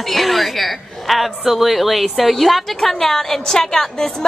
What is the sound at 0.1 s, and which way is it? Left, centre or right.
A woman's voice, centre.